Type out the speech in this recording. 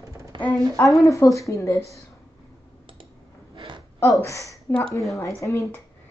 And I'm going to full screen this. Oh, not minimize. I mean.